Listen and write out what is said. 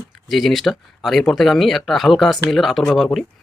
যে জিনিসটা। আর এরপর থেকে আমি একটা হালকা স্মেলের আতর ব্যবহার করি।